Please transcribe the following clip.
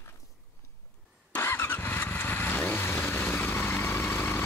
(no speech)